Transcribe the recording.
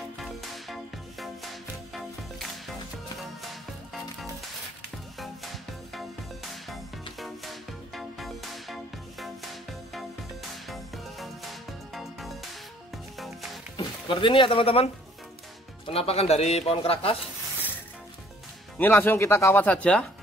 Seperti ini ya teman-teman, penampakan dari pohon kerakas. Ini langsung kita kawat saja.